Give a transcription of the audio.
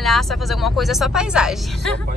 Olhar, se vai fazer alguma coisa, é só paisagem.